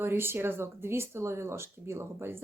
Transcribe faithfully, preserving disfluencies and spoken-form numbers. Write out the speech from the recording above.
Ще разок, дві столові ложки білого бальзаму.